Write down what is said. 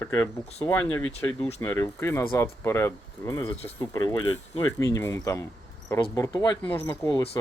Таке буксування відчайдушне, ривки назад, вперед, вони зачасту приводять, ну, як мінімум, там розбортувати можна колесо.